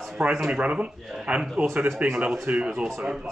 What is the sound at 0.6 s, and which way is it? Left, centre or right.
Speech, right.